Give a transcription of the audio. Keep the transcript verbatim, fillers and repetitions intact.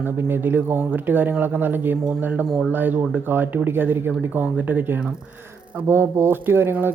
പിന്നെ ഇതിൽ കോൺക്രീറ്റ് കാര്യങ്ങളൊക്കെ നല്ല ചെയ്യും. മൂന്ന് നിലയുടെ മുകളിലായതുകൊണ്ട് കാറ്റ് പിടിക്കാതിരിക്കാൻ വേണ്ടി കോൺക്രീറ്റൊക്കെ ചെയ്യണം. അപ്പോൾ പോസ്റ്റ് കാര്യങ്ങളൊക്കെ.